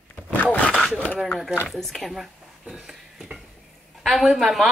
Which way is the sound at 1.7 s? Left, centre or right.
Centre.